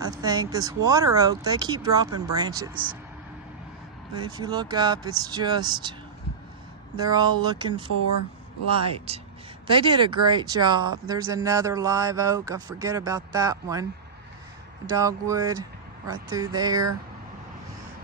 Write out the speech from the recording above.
I think this water oak, they keep dropping branches. But if you look up, it's just, they're all looking for light. They did a great job. There's another live oak. I forget about that one. Dogwood right through there.